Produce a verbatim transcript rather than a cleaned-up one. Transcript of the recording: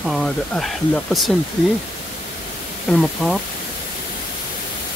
هذا أحلى قسم في المطار.